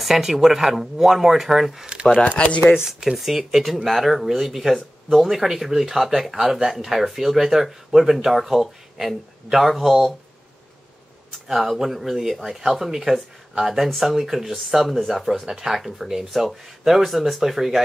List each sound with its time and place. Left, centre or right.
0.0 s speech: centre
2.3 s speech: left
2.7 s speech: centre
11.4 s speech: centre